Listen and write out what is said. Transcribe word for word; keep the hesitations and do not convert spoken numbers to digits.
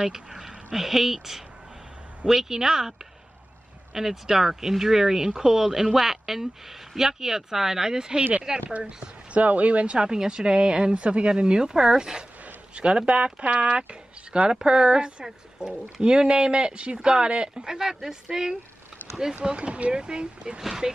Like, I hate waking up and it's dark and dreary and cold and wet and yucky outside. I just hate it. I got a purse. So we went shopping yesterday and Sophie got a new purse. She's got a backpack. She's got a purse. Backpack's old. You name it, she's got it. um, I got this thing, this little computer thing. It's fake.